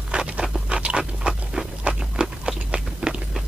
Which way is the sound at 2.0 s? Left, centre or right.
Centre.